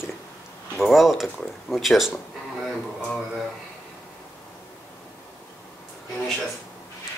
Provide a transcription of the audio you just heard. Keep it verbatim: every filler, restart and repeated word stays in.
Бывало такое? Ну, честно. Да, бывало, да. Мне сейчас.